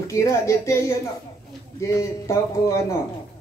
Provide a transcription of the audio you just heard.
Kira jete ie no, je tau ku anu.